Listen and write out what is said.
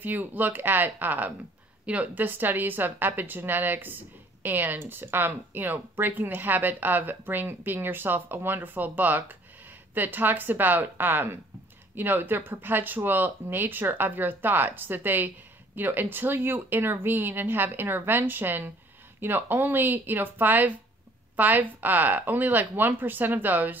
If you look at, the studies of epigenetics and, Breaking the Habit of Being Yourself, a wonderful book that talks about, the perpetual nature of your thoughts, that they, until you intervene and have intervention, only, only like 1% of those.